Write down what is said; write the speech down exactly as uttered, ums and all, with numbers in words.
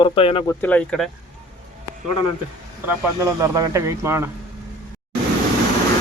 ಬರುತ್ತೋ ಏನೋ ಗೊತ್ತಿಲ್ಲ ಈ ಕಡೆ, ನೋಡೋಣಂತೆ. ಡ್ರಾಪ್ ಆದಮೇಲೆ ಒಂದು ಅರ್ಧ ಗಂಟೆ ವೆಯ್ಟ್ ಮಾಡೋಣ.